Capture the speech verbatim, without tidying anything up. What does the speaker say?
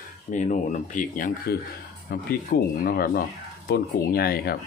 เมนูน้ำพริกหยังคือน้ำพริกกุ้งเนาะครับเนาะป่นกุ้งใหญ่ครับ